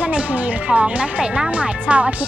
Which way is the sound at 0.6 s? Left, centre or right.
Right.